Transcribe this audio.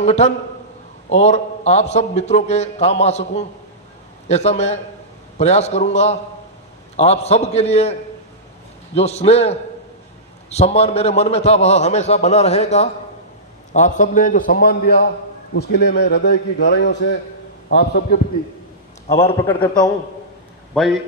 संगठन और आप सब मित्रों के काम आ सकूं, ऐसा मैं प्रयास करूंगा। आप सब के लिए जो स्नेह सम्मान मेरे मन में था वह हमेशा बना रहेगा। आप सब ने जो सम्मान दिया उसके लिए मैं हृदय की गहराइयों से आप सबके प्रति आभार प्रकट करता हूं। भाई।